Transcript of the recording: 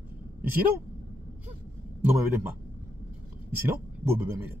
Y si no, no me mires más. Y si no, vuélveme a mirar.